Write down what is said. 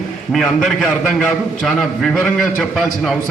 మీ అందరికీ అర్థం కాదు, చాలా వివరంగా చెప్పాల్సిన అవసరం.